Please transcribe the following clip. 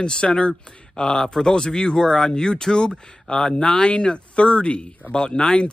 Center. For those of you who are on YouTube, 9:30, about 9.